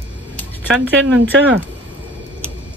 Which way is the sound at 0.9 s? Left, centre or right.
Right.